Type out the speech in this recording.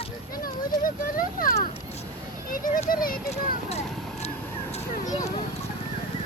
কেন ওইদিকে চলো না, এদিকে চলো, এদিকে হবে। কি হবে?